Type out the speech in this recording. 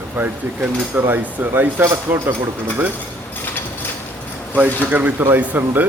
Fried chicken with rice, rice അടക്കം കേട്ടോ കൊടുക്കുന്നത്. Fried chicken with rice ഉണ്ട്.